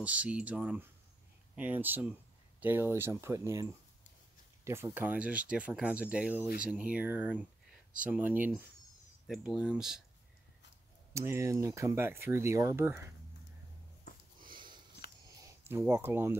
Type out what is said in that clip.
Seeds on them, and some daylilies I'm putting in, different kinds. There's different kinds of daylilies in here, and some onion that blooms. And I'll come back through the arbor and walk along the